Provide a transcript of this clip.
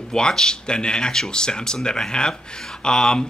Watch than the actual Samsung that I have.